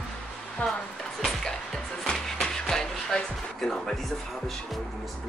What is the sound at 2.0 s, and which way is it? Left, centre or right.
Music, centre.